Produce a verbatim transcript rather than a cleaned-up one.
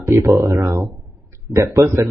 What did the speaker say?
People around. That person.